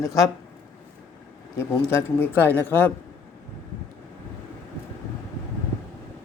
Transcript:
นะครับ เดี๋ยวผมจะชมใกล้ๆนะครับ